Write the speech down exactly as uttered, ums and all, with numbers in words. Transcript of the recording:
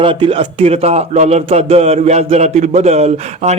अस्थिरता, डॉलरचा दर, व्याजदरातील बदल आणि.